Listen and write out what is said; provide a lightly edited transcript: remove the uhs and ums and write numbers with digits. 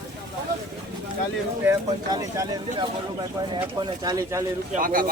40 રૂપિયા, 140, 40 રૂપિયા બોલો ભાઈ કોઈને, 140, 40 રૂપિયા બોલો.